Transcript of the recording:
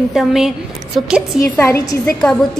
Winter में। So kids, ये सारी चीज़ें कब होती?